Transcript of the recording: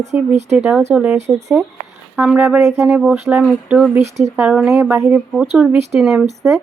বৃষ্টিটাও চলে এসেছে। আমরা আবার এখানে বসলাম একটু বৃষ্টির কারণে, বাহিরে প্রচুর বৃষ্টি নেমছে।